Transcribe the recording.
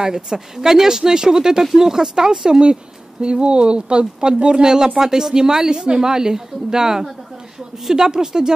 Нравится. Конечно, еще вот этот мох остался, мы его подборной лопатой снимали, снимали. Да. Сюда просто.